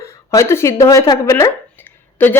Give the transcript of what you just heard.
হয়তো সিদ্ধ হয়ে থাকবে না। তো।